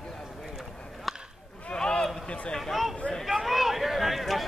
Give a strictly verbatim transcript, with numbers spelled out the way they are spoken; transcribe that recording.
Pretty sure I heard one of the kids say I got you six.